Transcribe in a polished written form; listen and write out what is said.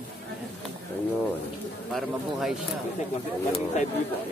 Ayun. Para mabuhay siya. Ayun.